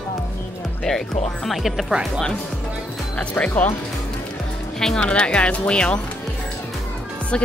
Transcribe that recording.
Very cool. I might get the Pride one. That's pretty cool. Hang on to that guy's wheel. Let's look at